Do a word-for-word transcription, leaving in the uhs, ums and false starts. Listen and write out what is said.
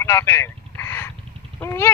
Natin. Nie.